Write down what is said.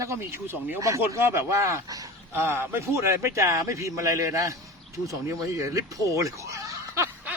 แล้วก็มีชูสองนิ้ว บางคนก็แบบว่า ไม่พูดอะไรไม่จาไม่พิมพ์อะไรเลยนะ ชูสองนิ้วมาเฉยๆลิปโพเลย